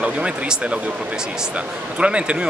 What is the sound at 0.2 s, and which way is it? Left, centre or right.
Speech, centre.